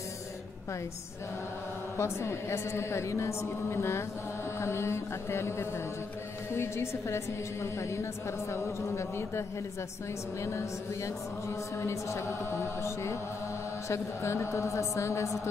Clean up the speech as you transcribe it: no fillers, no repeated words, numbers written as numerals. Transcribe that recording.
Paz. Possam essas lamparinas iluminar o caminho até a liberdade. Rui disse oferecem 21 lamparinas para a saúde, longa vida, realizações plenas do Yangtze de Sua Eminência Chagdud Tulku Rinpoche, Chagdud Khandro e todas as sangas e